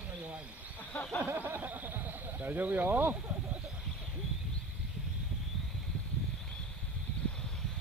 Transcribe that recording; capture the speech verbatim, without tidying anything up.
大丈夫よ。